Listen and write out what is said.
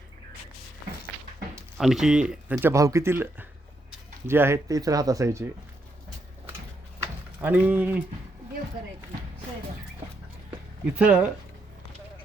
आणखी त्यांच्या भावकीतील जे आहेत तेच राहत असायचे आणि देव करायचं. इथं.